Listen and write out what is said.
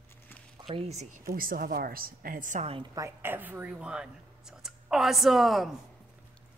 Crazy. But we still have ours, and it's signed by everyone. So it's awesome.